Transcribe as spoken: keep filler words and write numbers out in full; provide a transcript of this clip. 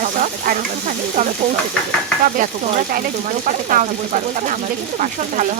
Sauce আর একটুখানি tomato পৌঁছে দেবে। তবে তোমরা চাইলে দিতেও পারো, নাও দিতে পারো, তবে দিলে কিন্তু ভীষণ ভালো।